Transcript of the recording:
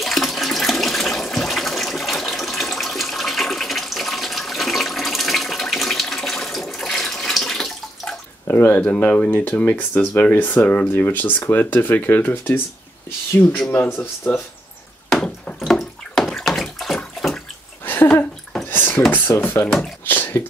Alright, and now we need to mix this very thoroughly, which is quite difficult with these huge amounts of stuff. This looks so funny. Check